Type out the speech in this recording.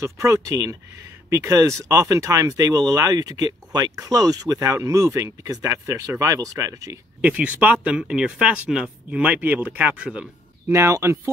Of protein, because oftentimes they will allow you to get quite close without moving, because that's their survival strategy. If you spot them and you're fast enough, you might be able to capture them. Now, unfortunately,